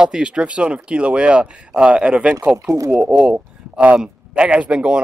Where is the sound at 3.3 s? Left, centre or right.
Right.